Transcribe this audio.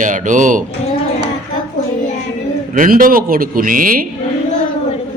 రెండవ కొడుకుని.